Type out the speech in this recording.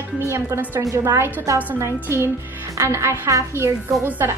Me, I'm gonna start in July 2019, and I have here goals that